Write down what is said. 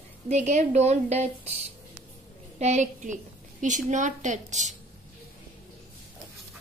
They gave don't touch directly. We should not touch.